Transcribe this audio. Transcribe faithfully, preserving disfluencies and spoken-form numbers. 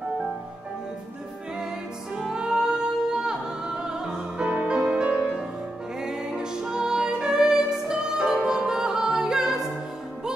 If the fates allow, hang a shining star upon the highest.